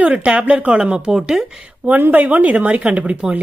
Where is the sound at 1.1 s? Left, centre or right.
Centre.